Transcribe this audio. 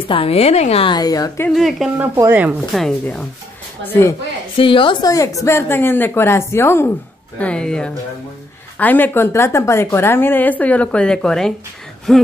Está, miren, ay Dios, ¿quién dice que no podemos? Ay Dios. Sí, sí, yo soy experta en decoración. Ay Dios. Ay, me contratan para decorar, mire esto, yo lo decoré.